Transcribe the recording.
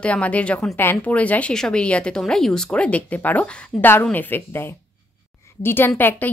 আমাদের যখন ট্যান পড়ে যায় সেসব এরিয়াতে তোমরা ইউজ করে দেখতে পারো, দারুণ এফেক্ট দেয়। ডিট্যান প্যাকটা।